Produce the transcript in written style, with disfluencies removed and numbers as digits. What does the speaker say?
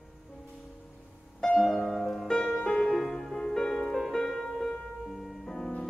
(no speech)